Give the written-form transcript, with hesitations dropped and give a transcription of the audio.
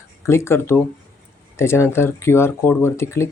Click करतो. त्याच्यानंतर QR कोडवरती click.